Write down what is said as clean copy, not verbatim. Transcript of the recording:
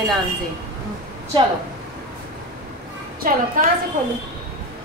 नाम से। चलो चलो, कहाँ से खोलूं?